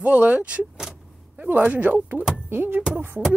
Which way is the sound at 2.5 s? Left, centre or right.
Right.